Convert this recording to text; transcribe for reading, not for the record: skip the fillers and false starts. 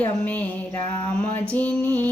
અમે રામજીની.